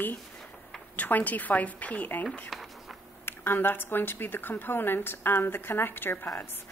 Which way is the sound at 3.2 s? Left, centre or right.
Left.